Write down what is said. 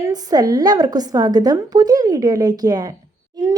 Friends, എല്ലാവർക്കും സ്വാഗതം പുതിയ വീഡിയോയിലേക്ക്. ഇന്ന്